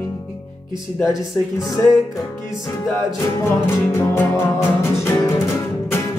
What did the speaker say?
Que se dá de seca em seca, que se dá de morte em morte.